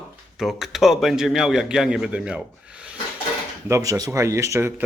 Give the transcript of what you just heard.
To kto będzie miał, jak ja nie będę miał? Dobrze, słuchaj, jeszcze.